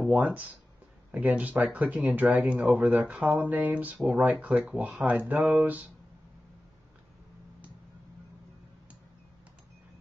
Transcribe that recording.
Once. Again, just by clicking and dragging over the column names, we'll right click, we'll hide those.